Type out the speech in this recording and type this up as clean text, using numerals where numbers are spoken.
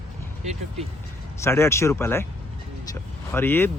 850. 850 रुपयाला आहे. अच्छा. और ये?